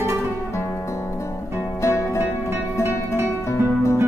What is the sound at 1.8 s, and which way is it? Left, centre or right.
Music, left.